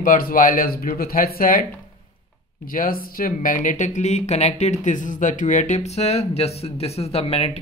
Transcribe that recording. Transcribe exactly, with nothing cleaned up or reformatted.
Buds wireless Bluetooth headset, just magnetically connected. This is the two ear tips. Just this is the magnetic.